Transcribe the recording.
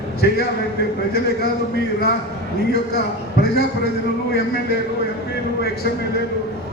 చేయాలంటే ప్రజలే కాదు, మీ యొక్క ప్రజాప్రతినిధులు, ఎమ్మెల్యేలు, ఎంపీలు, ఎక్స్ఎమ్మెల్యేలు.